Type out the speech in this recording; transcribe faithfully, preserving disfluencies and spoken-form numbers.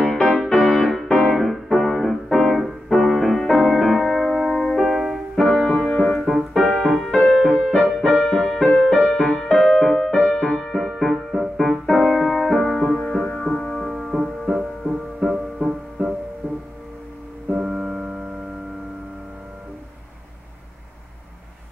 (no speech)